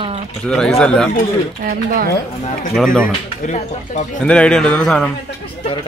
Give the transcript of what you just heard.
പക്ഷെ ഇത് റൈസ് അല്ല, വേറെന്തോ ആണ്. എന്തെങ്കിലും ഐഡിയ ഉണ്ട്? ഇതെന്താ സാധനം?